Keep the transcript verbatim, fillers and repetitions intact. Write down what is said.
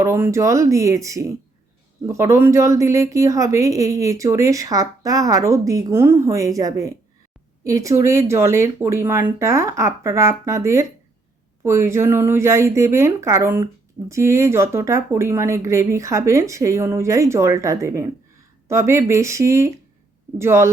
গরম জল দিয়েছি। গরম জল দিলে কি হবে, এই এঁচোড়ের স্বাদটা আরও দ্বিগুণ হয়ে যাবে। এঁচোড়ের জলের পরিমাণটা আপনারা আপনাদের প্রয়োজন অনুযায়ী দেবেন, কারণ যে যতটা পরিমাণে গ্রেভি খাবেন সেই অনুযায়ী জলটা দেবেন। তবে বেশি জল।